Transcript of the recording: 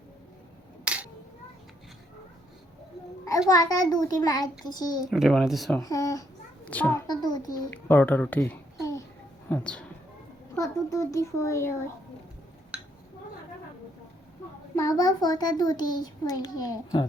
পরোটা দুটি মারতেছি। রুটি বানাইতেছ? হ্যাঁ। আচ্ছা। পরোটা দুটি। পরোটা রুটি? হ্যাঁ। আচ্ছা। কত দুটি হয়ে বাবা, পরোটা দুটি হয়েছে। আচ্ছা।